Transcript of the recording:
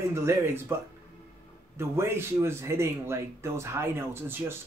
The lyrics, but the way she was hitting like those high notes is just